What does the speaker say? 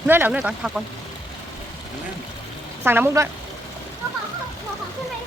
เหนื่อยแล้วเหนื่อยก่อนพักก่อน สั่งน้ำมุกด้วย หนูขอขึ้นไป